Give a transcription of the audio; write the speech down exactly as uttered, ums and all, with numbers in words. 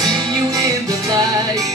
See you in the light.